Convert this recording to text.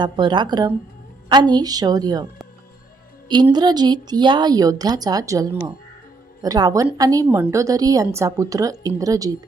पराक्रम आणि शौर्य. इंद्रजित या योद्ध्याचा जन्म. रावण आणि मंदोदरी यांचा पुत्र इंद्रजित.